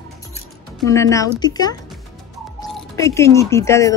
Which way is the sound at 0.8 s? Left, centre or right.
Centre.